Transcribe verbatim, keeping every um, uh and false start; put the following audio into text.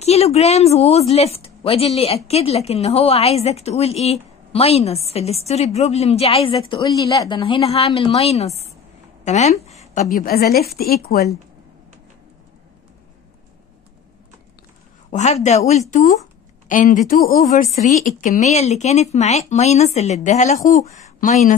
Kilograms was left. وادي اللي يأكد لك ان هو عايزك تقول إيه؟ Minus. في ال story problem دي عايزك تقول لي لا، ده أنا هنا هعمل minus، تمام؟ طب يبقى the left equal، وهبدأ أقول two and two over three، الكمية اللي كانت معاه minus اللي اداها لاخوه، minus.